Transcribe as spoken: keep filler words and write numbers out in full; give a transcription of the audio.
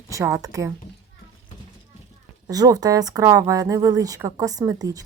Перчатки. Жовта яскрава невеличка косметичка.